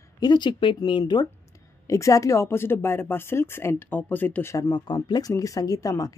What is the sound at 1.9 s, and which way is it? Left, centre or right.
Speech, left.